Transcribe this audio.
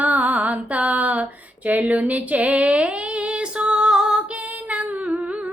కాంత చెలుని చేయి సోకినంత.